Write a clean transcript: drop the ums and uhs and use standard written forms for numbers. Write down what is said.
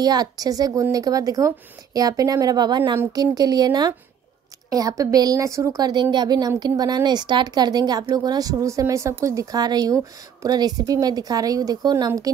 अच्छे से गूंदने के बाद देखो यहाँ पे ना मेरा बाबा नमकीन के लिए ना यहाँ पे बेलना शुरू कर देंगे। अभी नमकीन बनाना स्टार्ट कर देंगे। आप लोगों को ना शुरू से मैं सब कुछ दिखा रही हूँ, पूरा रेसिपी मैं दिखा रही हूँ। देखो नमकीन।